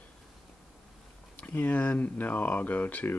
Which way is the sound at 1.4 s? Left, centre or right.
Left.